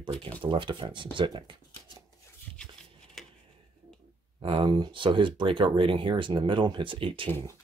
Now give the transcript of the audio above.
Breaking out the left defense, Zhitnik. So his breakout rating here is in the middle. It's 18.